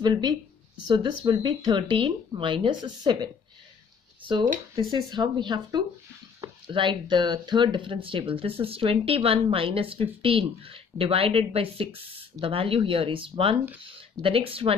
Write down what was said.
Will be, so this will be 13 minus 7. So this is how we have to write the third difference table. This is 21 minus 15 divided by 6. The value here is 1. The next one.